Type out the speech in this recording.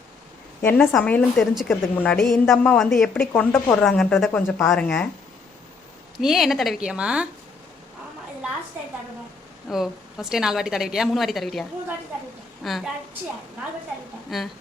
என்ன சமையல்னு தெரிஞ்சுக்கிறதுக்கு முன்னாடி இந்த அம்மா வந்து எப்படி கொண்டை போடுறாங்கன்றதை கொஞ்சம் பாருங்கள். நீ ஏன் என்ன தடவிக்கியாம்மா? ஆமா, இது லாஸ்ட் டைம் தடவை. ஓ, ஃபஸ்ட்டே 4 வாட்டி தடவிட்டியா, 3 வாட்டி தடவிட்டியா? 3 வாட்டி தடவிட்டேன். ஆ. 4 வாட்டி தடவிட்டேன். ஆ.